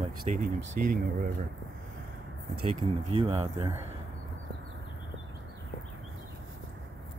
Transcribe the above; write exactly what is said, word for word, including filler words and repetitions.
Like stadium seating or whatever, and taking the view out there.